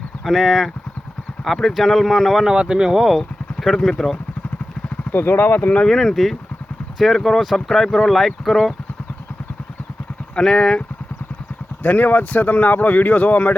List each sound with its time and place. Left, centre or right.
0.3 s speech: centre
2.5 s speech: centre
3.0 s speech: centre
5.1 s speech: left
5.9 s speech: centre
10.3 s speech: centre
11.8 s speech: left